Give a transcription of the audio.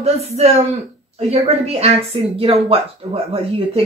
This you're going to be asking, you know, what do you think?